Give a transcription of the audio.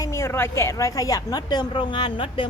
ไม่มีรอยแกะรอยขยับน็อตเดิมโรงงานน็อตเดิม